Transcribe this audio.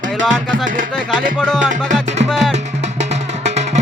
पैलवान कसा फिरतोय खाली पडून बघा चितपट.